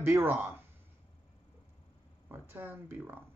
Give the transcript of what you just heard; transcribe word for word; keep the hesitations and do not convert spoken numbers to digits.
Biron. Martin Biron.